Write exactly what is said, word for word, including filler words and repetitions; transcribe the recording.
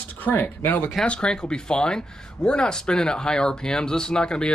Crank. Now the cast crank will be fine. We're not spinning at high R P Ms. This is not gonna be